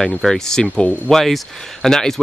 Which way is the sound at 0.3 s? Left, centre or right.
Centre.